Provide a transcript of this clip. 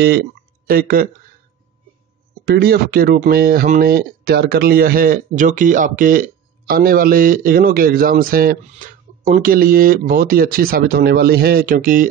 एक PDF के रूप में हमने तैयार कर लिया है, जो कि आपके आने वाले इग्नू के एग्ज़ाम्स हैं उनके लिए बहुत ही अच्छी साबित होने वाली है, क्योंकि।